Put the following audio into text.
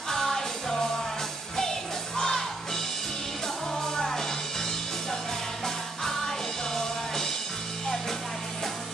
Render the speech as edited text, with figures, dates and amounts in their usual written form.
I adore. He's a slut. He's a whore. He's a man that I adore. Every night.